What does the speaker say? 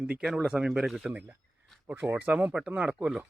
ചിന്തിക്കാനുള്ള സമയം വരെ കിട്ടുന്നില്ല. അപ്പോൾ ഷോർട്സ് ആകുമ്പോൾ പെട്ടെന്ന് നടക്കുമല്ലോ.